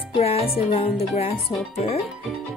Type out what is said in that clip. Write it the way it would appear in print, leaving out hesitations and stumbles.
Grass around the grasshopper.